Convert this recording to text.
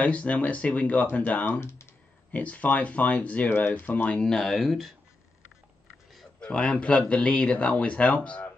And then let's see if we can go up and down. It's 550 for my node. So I unplug the lead if that always helps.